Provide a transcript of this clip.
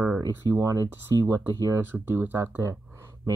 If you wanted to see what the heroes would do without their